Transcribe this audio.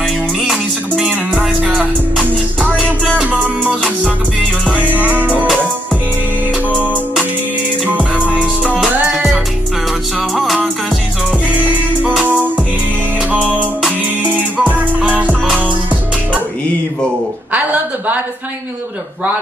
You need me, sick of being a nice guy. I am playing my emotions, I could be your life. Okay. Evil, evil. Bad from the start. What? Play with your heart, 'cause she's so evil, evil, evil. Oh, oh. So evil. I love the vibe. It's kind of giving me a little bit of Rod.